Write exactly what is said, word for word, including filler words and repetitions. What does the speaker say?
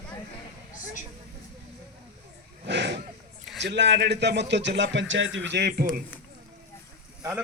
ಜಿಲ್ಲಾ ಆಡಳಿತ ಮತ್ತು ಜಿಲ್ಲಾ ಪಂಚಾಯತಿ ವಿಜಯಪುರ. ತಾಲೂಕು.